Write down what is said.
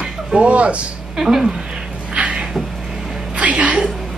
Boss! Oh. Like us.